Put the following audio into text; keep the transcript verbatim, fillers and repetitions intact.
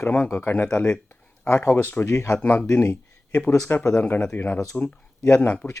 क्रमांक काढण्यात आले. आठ ऑगस्ट रोजी हातमाग दिनी हे पुरस्कार प्रदान करण्यात येणार असून यात नागपूरच्या.